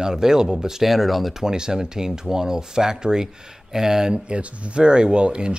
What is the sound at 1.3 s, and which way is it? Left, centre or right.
Speech, centre.